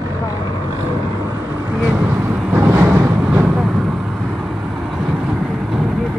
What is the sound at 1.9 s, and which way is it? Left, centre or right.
Speech, right.